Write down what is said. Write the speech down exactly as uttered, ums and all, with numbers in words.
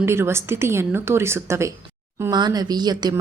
ಸ್ಥಿತಿಯನ್ನು ತೋರಿಸುತ್ತವೆ. ಮಾನವೀಯತೆ.